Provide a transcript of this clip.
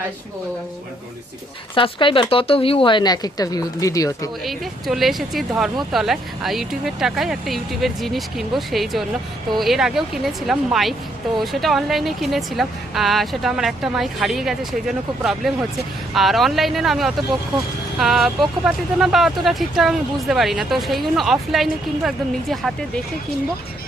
আসবো। সাবস্ক্রাইবার তত ভিউ হয় না এক একটা ভিউ ভিডিওতে। তো এই যে চলে এসেছি ধর্মতলায়, ইউটিউবের টাকায় একটা ইউটিউবের জিনিস কিনবো সেই জন্য। তো এর আগেও কিনেছিলাম মাইক, তো সেটা অনলাইনে কিনেছিলাম, সেটা আমার একটা মাইক হারিয়ে গেছে, সেই জন্য খুব প্রবলেম হচ্ছে। আর অনলাইনে না আমি অত পক্ষপাতিত না বা অতটা ঠিকঠাক আমি বুঝতে পারি না, তো সেই জন্য অফলাইনে কিনবো, একদম নিজে হাতে দেখে কিনবো।